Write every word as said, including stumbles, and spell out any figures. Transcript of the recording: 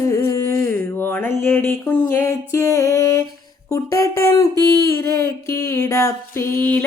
ഓണല്ലേടി കുഞ്ഞേച്ചിയേ, കുട്ടേട്ടൻ തീരെ കിടപ്പില.